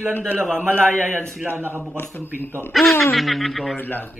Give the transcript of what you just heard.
Silang dalawa, malaya yan sila, nakabukas ng pinto. Yung door lagi.